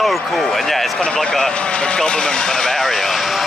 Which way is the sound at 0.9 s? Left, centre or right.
Left.